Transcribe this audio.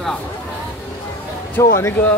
就玩那个。